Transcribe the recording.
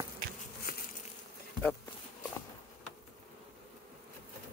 Up.